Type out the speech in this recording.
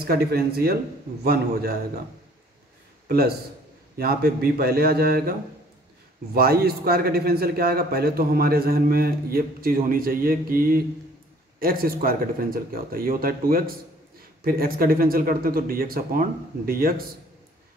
का डिफरेंशियल 1 हो जाएगा, प्लस यहाँ पे b पहले आ जाएगा। वाई स्क्वायर का डिफरेंशियल क्या आएगा, पहले तो हमारे जहन में ये चीज़ होनी चाहिए कि एक्स स्क्वायर का डिफरेंशियल क्या होता है, ये होता है 2x, फिर x का डिफरेंशियल करते हैं तो dx upon dx।